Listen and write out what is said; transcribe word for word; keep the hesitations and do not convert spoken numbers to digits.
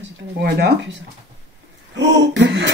Voilà. Oh.